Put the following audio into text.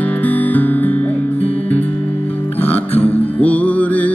I come.